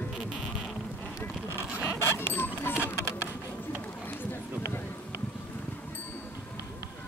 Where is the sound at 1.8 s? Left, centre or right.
Left.